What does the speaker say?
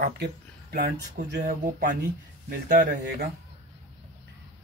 आपके प्लांट्स को जो है वो पानी मिलता रहेगा।